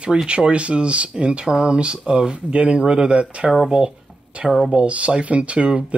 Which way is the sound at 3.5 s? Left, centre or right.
Centre.